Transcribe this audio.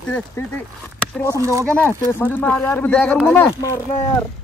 तेरे वो समझाऊंगा क्या मैं? तेरे समझ मार यार, दया करूंगा मैं। मारना यार।